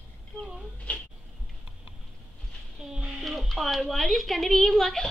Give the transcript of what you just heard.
Oh, what is gonna be like?